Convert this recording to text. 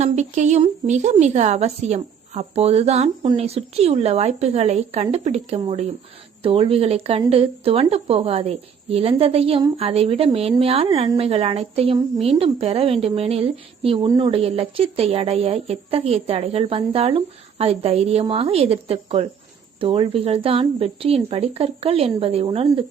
நம்பிக்கையும் மிக மிக அவசியம். அப்போதுதான் உன்னை சுற்றியுள்ள வாய்ப்புகளை கண்டுபிடிக்க முடியும். தோல்விகளைக் கண்டு துவண்டு போகாதே. இழந்ததையும் அதைவிட மேன்மையான நன்மைகள் அனைத்தையும் மீண்டும் பெற வேண்டுமெனில் நீ உன்னுடைய லட்சியத்தை அடைய எத்தகைய தடைகள் வந்தாலும் அதை தைரியமாக எதிர்த்துக்கொள். தோல்விகள்தான் வெற்றியின் படிக்கற்கள் என்பதை உணர்ந்து.